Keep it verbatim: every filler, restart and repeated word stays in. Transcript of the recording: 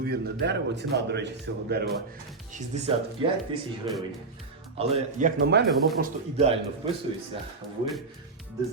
Неймовірне дерево. Ціна, до речі, цього дерева шістдесят п'ять тисяч гривень. Але, як на мене, воно просто ідеально вписується в дизайн.